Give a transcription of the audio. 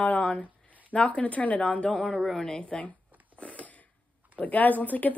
Not on. Not gonna turn it on. Don't want to ruin anything. But guys, once I get